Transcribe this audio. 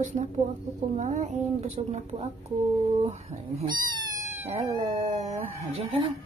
Tapos na po ako kumain. Busog na po ako. Ayan. Hello. Diyan ka lang.